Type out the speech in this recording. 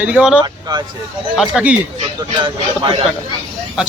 এদিকে বলো। আটকা আছে। আটকা কি? 70 টাকা কিলো। 70 টাকা। আচ্ছা।